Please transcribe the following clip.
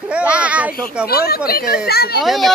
Creo que el socavón porque tiene.